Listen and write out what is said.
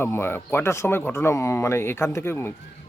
কয়টার সময় ঘটনা, মানে এখান থেকে?